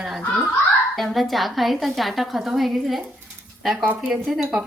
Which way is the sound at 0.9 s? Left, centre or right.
Centre.